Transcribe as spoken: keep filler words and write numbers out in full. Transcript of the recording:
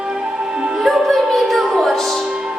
Любий мій Делорж.